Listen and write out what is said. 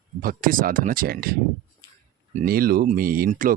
భక్తి సాధన చేయండి. నీళ్లు మీ ఇంట్లో.